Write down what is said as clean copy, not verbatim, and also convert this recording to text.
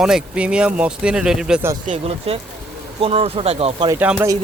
অনেক premium মসলিনের ready dress আসছে, এগুলো হচ্ছে 1500 টাকা অফার। এটা আমরা ঈদ।